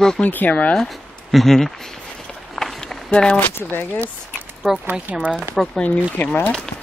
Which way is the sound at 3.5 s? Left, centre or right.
Left.